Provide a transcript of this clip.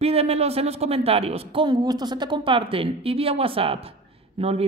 Pídemelos en los comentarios, con gusto se te comparten y vía WhatsApp. No olvides.